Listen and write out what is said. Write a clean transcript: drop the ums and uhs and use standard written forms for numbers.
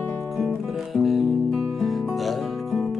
comprare, da comprare.